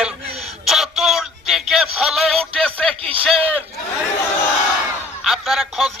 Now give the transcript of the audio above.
চতুর্দিকে ফলো উঠেছে কিসের? আপনারা খোঁজ।